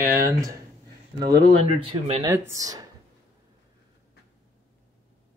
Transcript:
And in a little under 2 minutes,